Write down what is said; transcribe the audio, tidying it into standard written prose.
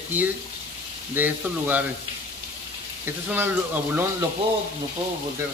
Aquí de estos lugares. Este es un abulón, lo puedo voltear.